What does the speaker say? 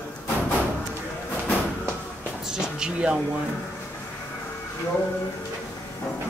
It's just GL1.